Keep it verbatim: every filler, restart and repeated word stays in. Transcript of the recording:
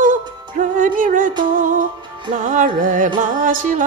瑞咪瑞哆，拉瑞拉西拉。